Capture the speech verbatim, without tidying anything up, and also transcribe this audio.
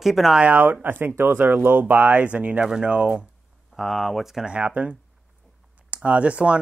Keep an eye out. I think those are low buys, and you never know uh, what's gonna happen. Uh, this one.